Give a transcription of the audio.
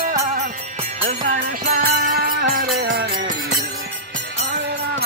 Krishna Krishna, Hare Hare, Hare Rama.